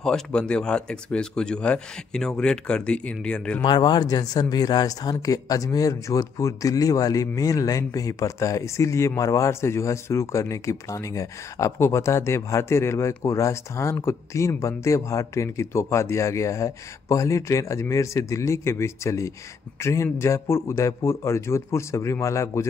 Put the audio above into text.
First Vande Bharat express को जो है इनॉग्रेट कर दी Indian rail. Marwar junction भी राजस्थान के अजमेर, जोधपुर, दिल्ली वाली मेन लाइन पे ही पड़ता है, इसीलिए मारवाड़ से जो है शुरू करने की प्लानिंग है। आपको बता दें, भारतीय रेलवे को राजस्थान को 3 वंदे भारत ट्रेन की तोहफा दिया गया है। पहली ट्रेन अजमेर से दिल्ली के बीच चली। ट्रेन जयपुर, उदयपुर और जोधपुर सबरीमाला, गुजरात।